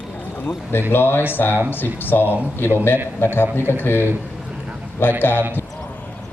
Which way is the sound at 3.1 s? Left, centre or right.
Left.